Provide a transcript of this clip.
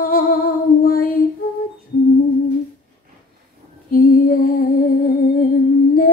Wayachu.